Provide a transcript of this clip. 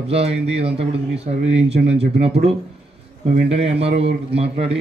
కబ్జా అయింది, ఇదంతా కూడా తిరిగి సర్వే చేయించండి అని చెప్పినప్పుడు మేము వెంటనే ఎంఆర్ఓ గారికి మాట్లాడి.